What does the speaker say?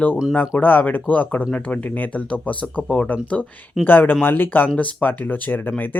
ఉన్నా కూడా ఆవిడకు అక్కడ ఉన్నటువంటి నేతలతో పొసక్కపోవడంతో ఇంకా ఆవిడ మళ్ళీ కాంగ్రెస్ పార్టీలో చేరడం అయితే.